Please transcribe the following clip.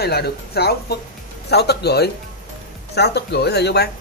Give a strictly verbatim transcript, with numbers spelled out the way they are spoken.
Này là được sáu phút, sáu tấc rưỡi, sáu tấc rưỡi thôi chú bác.